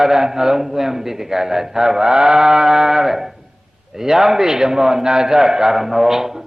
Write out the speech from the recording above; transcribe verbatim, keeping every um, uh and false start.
ရနှလုံးသွင်းပြီးတကလာထားပါတဲ့။ယံပိဓမ္မောနာထကာရဏော။